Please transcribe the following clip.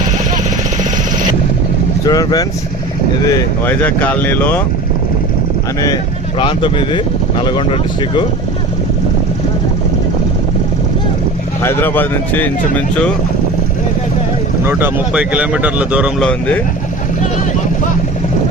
చూడండి ఫ్రెండ్స్, ఇది వైజాగ్ కాలనీలో అనే ప్రాంతం. ఇది నల్గొండ డిస్టిక్. హైదరాబాద్ నుంచి ఇంచుమించు 130 కిలోమీటర్ల దూరంలో ఉంది.